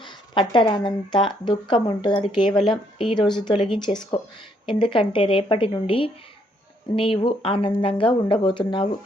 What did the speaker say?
పట్టరానంత దుఃఖం ఉంటుంది. అది కేవలం ఈరోజు తొలగించేసుకో. ఎందుకంటే రేపటి నుండి నీవు ఆనందంగా ఉండబోతున్నావు.